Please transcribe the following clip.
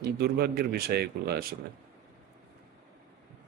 দুর্ভাগ্যের বিষয় এগুলো আসলে।